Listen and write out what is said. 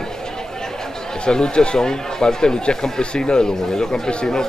Esas luchas son parte de luchas campesinas, de los movimientos campesinos.